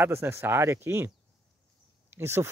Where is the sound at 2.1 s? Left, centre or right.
Right.